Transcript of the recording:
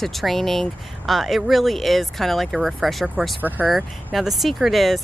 To training. It really is kind of like a refresher course for her. Now the secret is